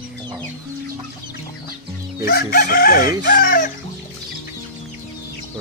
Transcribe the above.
This is a place.